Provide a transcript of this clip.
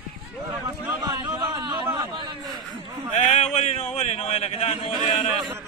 اے ولې نو، ولې نو، لکه دا نو دی یاره.